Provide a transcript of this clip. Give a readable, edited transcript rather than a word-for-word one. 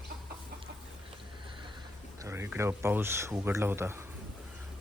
तर इकडे पाऊस उघडला होता.